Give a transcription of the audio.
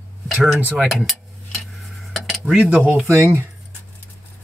Turn so I can read the whole thing.